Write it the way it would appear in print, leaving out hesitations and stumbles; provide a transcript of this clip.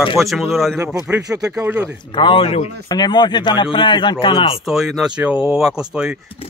Kako ćemo da radimo? Da popričate kao ljudi. Kao ljudi. Ne može da napravi jedan kanal. Stoji, znači ovako stoji.